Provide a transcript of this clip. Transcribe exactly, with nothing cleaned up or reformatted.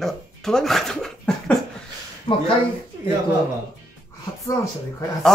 なんか隣の方がまあ、いや、開えっと、まあまあ。発案者で開発。